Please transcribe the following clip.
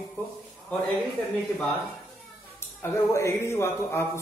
को, और एग्री करने के बाद अगर वो एग्री हुआ तो आप।